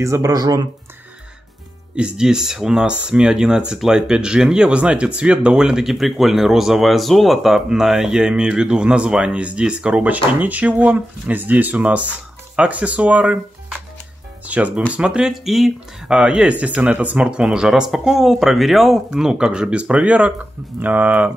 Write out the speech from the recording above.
Изображен. И здесь у нас Mi 11 Lite 5G NE. Вы знаете, цвет довольно-таки прикольный. Розовое золото. Я имею в виду в названии. Здесь коробочки ничего. Здесь у нас аксессуары. Сейчас будем смотреть. И я, естественно, этот смартфон уже распаковывал, проверял. Ну, как же без проверок.